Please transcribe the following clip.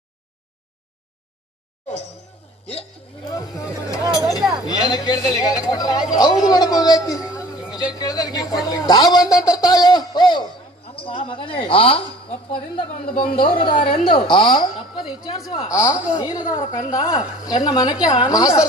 ಹೌದು ಮೇಡಮ್, ಹೋಗೈತಿ. ತಾವಂತ ತಾಯೋ ಓ. ಅಪ್ಪ ಮಗನೇ, ಆ. ಒಪ್ಪದಿಂದ ಬಂದವರುದಾರೆಂದು ಆ. ತಪ್ಪದೆ ವಿಚಾರಿಸುವ. ಆ. ನೀನುದಾರ ಕಂದ, ಎನ್ನ ಮನಕ್ಕೆ ಆನಂದ. ಮಾಸ್ತರ್.